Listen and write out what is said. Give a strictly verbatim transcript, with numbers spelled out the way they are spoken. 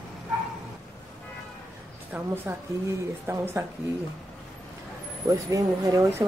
Estamos aquí, estamos aquí. Pues bien, mujeres, hoy se